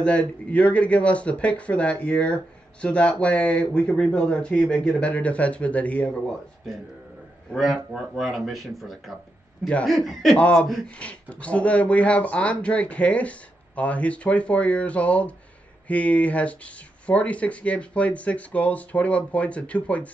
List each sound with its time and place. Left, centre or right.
0.0 s speech: centre
7.5 s speech: centre
10.3 s speech: centre